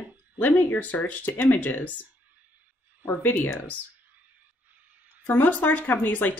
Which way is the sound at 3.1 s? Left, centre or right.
Left.